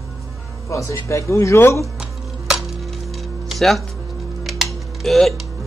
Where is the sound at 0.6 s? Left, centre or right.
Left.